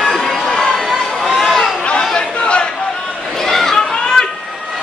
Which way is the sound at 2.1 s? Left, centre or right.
Left.